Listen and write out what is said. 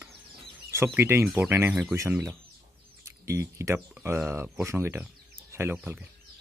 চবকেইটাই ইম্পৰ্টেণ্টে হয় কুৱেশ্যনবিলাক। এই কিতাপ প্ৰশ্নকেইটা চাই লওক ভালকৈ।